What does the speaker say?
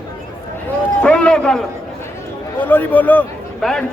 سن لو گل۔ بولو جی، بولو۔ بیٹھ۔